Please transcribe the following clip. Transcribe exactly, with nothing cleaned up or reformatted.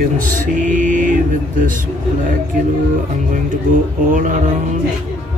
You can see with this black glue I'm going to go all around.